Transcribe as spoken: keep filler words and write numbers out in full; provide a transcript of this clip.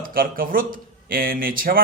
કર્કવૃત એને છેવાડા.